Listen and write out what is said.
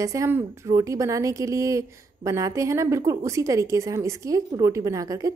जैसे हम रोटी बनाने के लिए बनाते हैं ना, बिल्कुल उसी तरीके से हम इसकी एक रोटी बना करके।